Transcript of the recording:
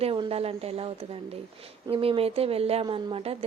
ఉండాలంటే ఎలా అవుతుందండి. ఇంక మేమైతే వెళ్ళామన్నమాట.